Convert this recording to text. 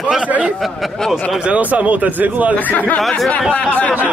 Aí? Pô, os caras fizeram nossa mão, tá desregulado. Tá desregulado.